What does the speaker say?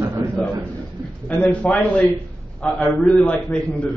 So, and then finally, I really like making the